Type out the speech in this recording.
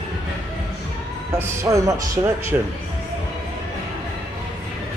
That's so much selection.